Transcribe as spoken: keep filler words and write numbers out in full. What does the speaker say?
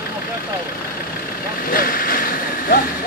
Ja.